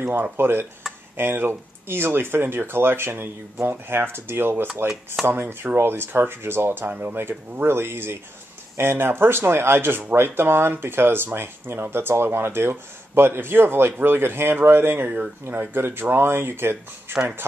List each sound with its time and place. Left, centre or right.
0.0 s speech: right
7.0 s speech: right